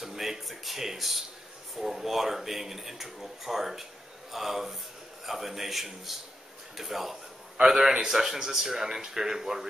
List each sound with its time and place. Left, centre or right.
0.0 s a man's voice: centre